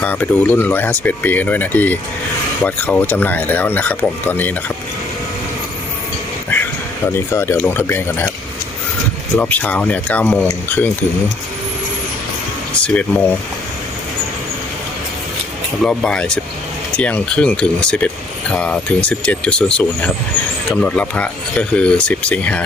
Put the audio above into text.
พาไปดูรุ่น 151 ปีกันด้วยนะที่ วัดเขาจำหน่ายแล้วนะครับผมตอนนี้นะครับ ตอนนี้ก็เดี๋ยวลงทะเบียนก่อนนะครับ รอบเช้าเนี่ย9โมงครึ่งถึง 11โมง รอบบ่าย10เที่ยงครึ่งถึง 11ถึง 17.00 นะครับกำหนดรับพระก็คือ 10 สิงหา